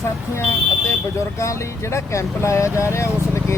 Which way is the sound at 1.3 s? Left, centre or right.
Left.